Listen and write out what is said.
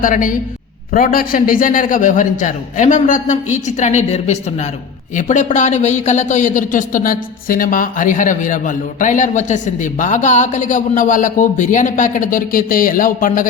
తరణి production designer గా వ్యవహరించారు. MM రత్నం ఈ చిత్రాన్ని నిర్మిస్తున్నారు. ఎప్పుడెప్పుడా అని 1000 కళ్ళతో ఎదురు చూస్తున్న సినిమా హరిహర వీరమల్లు ట్రైలర్ వచ్చేసింది. బాగా ఆకలిగా ఉన్న వాళ్లకు బిర్యానీ ప్యాకెట్ దొరికితే ఎలా పండగ.